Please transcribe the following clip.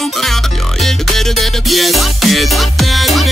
Yes.